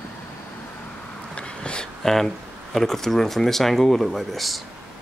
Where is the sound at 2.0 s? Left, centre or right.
Centre.